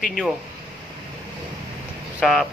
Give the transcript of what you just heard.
Nyo sa.